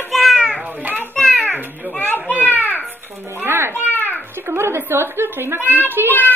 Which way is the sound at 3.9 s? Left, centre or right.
Left.